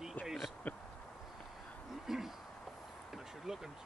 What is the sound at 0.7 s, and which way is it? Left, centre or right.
Speech, left.